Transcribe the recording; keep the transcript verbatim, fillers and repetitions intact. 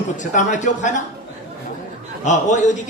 করছে, তার মানে কেউ খায় না। হ্যাঁ, ওই ওইদিকে।